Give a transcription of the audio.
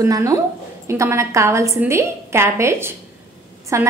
ఇంకా మనకు కావాల్సింది క్యాబేజ్. సన్న.